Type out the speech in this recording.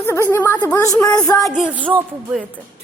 Тебе знімати, будеш мене ззаді в жопу бити.